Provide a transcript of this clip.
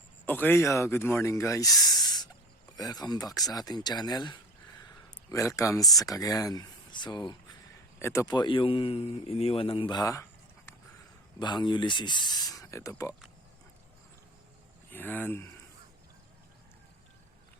Okay, good morning guys. Welcome back sa ating channel. Welcome sa Cagayan. So, ito po yung iniwan ng baha. Bahang Ulysses. Ito po. Yan.